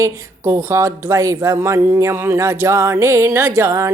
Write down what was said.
कुहाद्वैव मन्यं न जाने न जाने।